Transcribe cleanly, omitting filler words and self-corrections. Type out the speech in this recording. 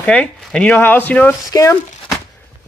Okay? And you know how else you know it's a scam?